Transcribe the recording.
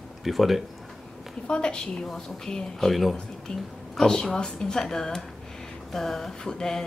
Before that? Before that, she was okay. How you know? Eating. Because she was inside the food there.